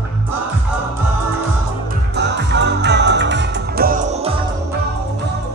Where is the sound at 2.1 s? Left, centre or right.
Right.